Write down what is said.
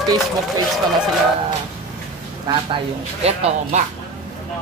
Facebook page pala sila tatay yung Eto Mac.